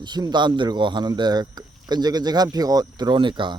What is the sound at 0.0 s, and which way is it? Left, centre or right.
Speech, centre.